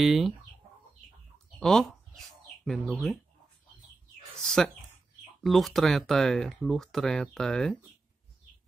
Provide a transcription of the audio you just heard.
អូមាននោះទេសៈលុះត្រាតែលុះត្រាតែ។